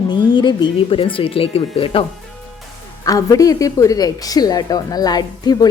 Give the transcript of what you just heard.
നേരെ VV പുരം സ്ട്രീറ്റിലേക്ക് വിട്ടു കേട്ടോ. അവിടെ എത്തിയപ്പോൾ ഒരു രക്ഷയില്ല കേട്ടോ. നല്ല അടിപൊളി.